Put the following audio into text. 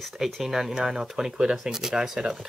18.99 or 20 quid, I think the guy said at the